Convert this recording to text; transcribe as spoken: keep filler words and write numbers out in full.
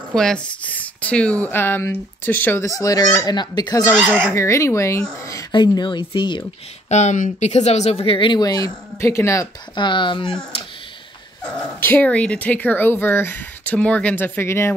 Requests to um to show this litter, and because I was over here anyway, I know I see you. Um, because I was over here anyway picking up um Carrie to take her over to Morgan's, I figured, yeah,